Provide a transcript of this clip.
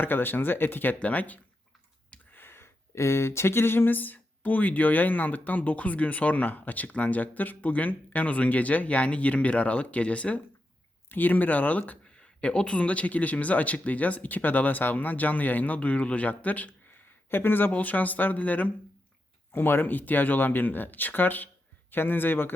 Arkadaşınızı etiketlemek. Çekilişimiz bu video yayınlandıktan 9 gün sonra açıklanacaktır. Bugün en uzun gece, yani 21 Aralık gecesi. 21 Aralık 30'unda çekilişimizi açıklayacağız. İki pedal hesabından canlı yayınla duyurulacaktır. Hepinize bol şanslar dilerim. Umarım ihtiyacı olan birine çıkar. Kendinize iyi bakın.